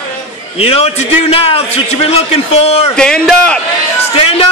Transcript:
You know what to do now. It's what you've been looking for. Stand up. Stand up.